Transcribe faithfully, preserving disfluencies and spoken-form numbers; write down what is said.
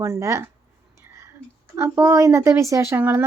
ഉണ്ട്. അപ്പോൾ ഇന്നത്തെ വിശേഷങ്ങളെന്ന്.